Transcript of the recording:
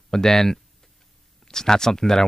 But then it's not something that I